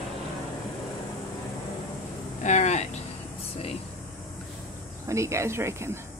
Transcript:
Alright, let's see. What do you guys reckon?